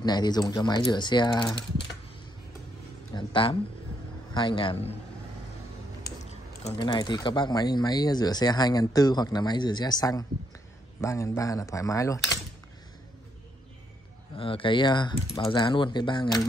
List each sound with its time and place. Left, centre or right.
0.0 s speech: centre
3.2 s a man's voice: centre
6.6 s speech: centre
14.3 s speech: centre